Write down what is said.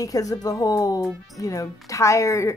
Because of the whole, you know, tire